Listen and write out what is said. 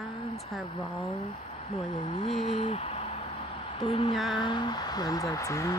Ntxhais vauv, muam yawm yij, tub nyab, los ntxawm txiv.